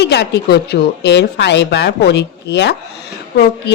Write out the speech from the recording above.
গাটি কচু এর ফাইবার প্রক্রিয়া।